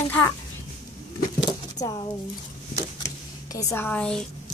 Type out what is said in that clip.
卡就其實係。